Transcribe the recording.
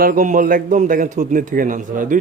কম্বল একদম দেখেন থুতনি থেকে নামছে ভাই। দুই।